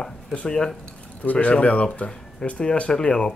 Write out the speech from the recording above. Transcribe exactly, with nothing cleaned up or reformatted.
Eso ya... Eso ya early adopter. Esto ya es early adopter.